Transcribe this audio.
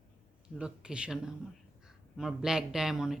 লক্ষ্মী সোনা আমার, আমার ব্ল্যাক ডায়মন্ড।